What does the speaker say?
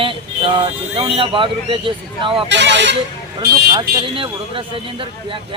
ચેતવણીના ભાગરૂપે જે સૂચનાઓ આપવામાં આવી છે, પરંતુ ખાસ કરીને વડોદરા શહેરની અંદર ક્યાં ક્યાં